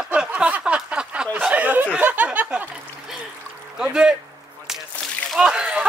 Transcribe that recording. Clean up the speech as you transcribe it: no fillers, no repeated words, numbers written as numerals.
Komt ie!